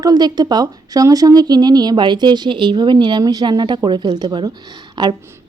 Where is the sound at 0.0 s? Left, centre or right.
Right.